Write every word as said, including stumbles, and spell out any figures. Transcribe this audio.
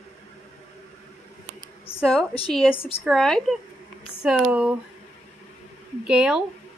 So she is subscribed. So Gail.